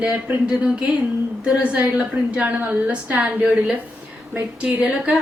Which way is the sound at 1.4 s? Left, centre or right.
Centre.